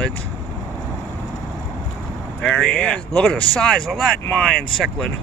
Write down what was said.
There he is. Look at the size of that Mayan cichlid.